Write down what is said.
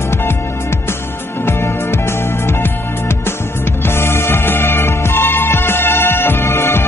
(no speech)